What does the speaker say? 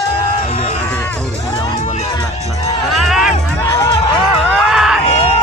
अहिले अझै और मजा आउने वाला छ लास्ट लास्ट।